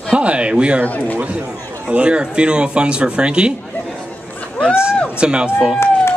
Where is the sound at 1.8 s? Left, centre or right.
Right.